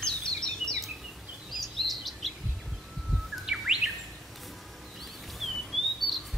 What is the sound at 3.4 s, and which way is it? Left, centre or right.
Chirp, centre.